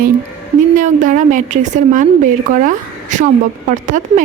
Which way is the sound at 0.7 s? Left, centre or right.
Right.